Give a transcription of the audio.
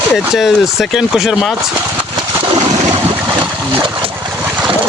হচ্ছে সেকেন্ড কোষের মাছ।